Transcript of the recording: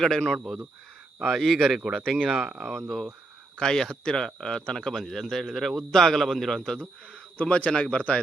ಕಡೆ ನೋಡ್ಬೋದು, ಈ ಗರಿ ಕೂಡ ತೆಂಗಿನ ಒಂದು ಕಾಯಿಯ ಹತ್ತಿರ ತನಕ ಬಂದಿದೆ ಅಂತ ಹೇಳಿದರೆ ಉದ್ದ ಅಗಲ ಬಂದಿರುವಂಥದ್ದು ತುಂಬ ಚೆನ್ನಾಗಿ ಬರ್ತಾ ಇದೆ.